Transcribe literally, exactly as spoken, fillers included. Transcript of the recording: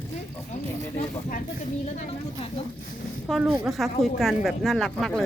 น้องภูฐานก็จะมีแล้วนะน้องภูฐานเนาะ พ่อลูกนะคะ คุยกันแบบน่ารักมากเลย